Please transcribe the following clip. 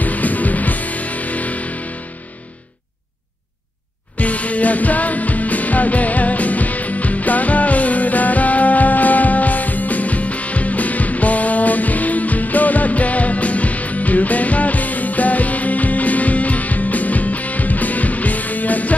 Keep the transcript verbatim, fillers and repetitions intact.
Give me a chance again 叶うならもう一度だけ夢が見たい。 Give me a chance.